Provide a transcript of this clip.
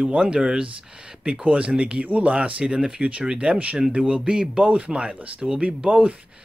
Wonders, because in the Geula Hasid, in the future redemption, there will be both milas, there will be both